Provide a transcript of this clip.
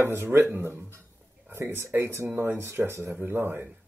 Has written them, I think it's 8 and 9 stresses every line.